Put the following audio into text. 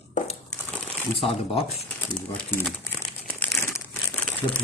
Inside the box, we've got the clip.